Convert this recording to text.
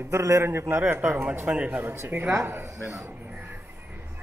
ఇద్దరు లేరని చెప్పినారు, ఎట్టా మంచి పని చేసినారు వచ్చి.